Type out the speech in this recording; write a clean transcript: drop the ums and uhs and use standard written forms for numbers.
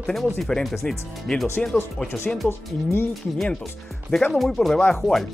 Tenemos diferentes nits, 1200, 800 y 1500, dejando muy por debajo al